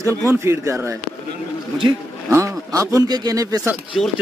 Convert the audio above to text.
आजकल कौन फीड कर रहा है? मुझे? हाँ, आप उनके कहने पे चोर।